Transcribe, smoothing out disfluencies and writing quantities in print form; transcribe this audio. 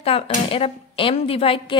এটা M divide কে।